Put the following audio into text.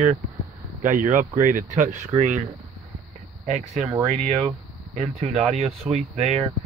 Got your upgraded touchscreen XM radio, Entune audio suite there.